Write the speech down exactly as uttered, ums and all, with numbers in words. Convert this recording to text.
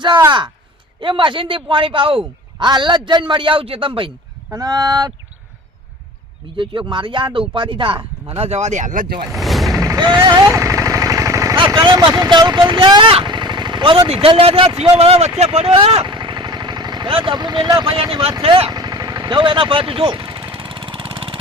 છે. એ મશીનથી પાણી પાવું. હાલ જ જઈને મળી આવું ચેતનભાઈ. અને બીજો ચોક મારી જાય તો ઉપાધિ થા. મને જવા દે, હાલ જ જવા દે. એ, એ, આ કણે મશીન ચાલુ કરી દે. ઓલો ડીઝલ લે દે, ચિયો વાળા વચ્ચે પડ્યો. પેલા ડબલું મેલા ભાઈ, એની વાત છે. જવું એના પાછું જો.